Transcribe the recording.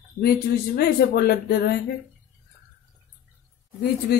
बीच बीच में इसे पलटते रहेंगे। बीच बीच।